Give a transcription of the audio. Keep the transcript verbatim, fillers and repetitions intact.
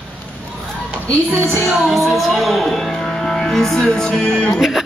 一四七五，一四七五，一四七五。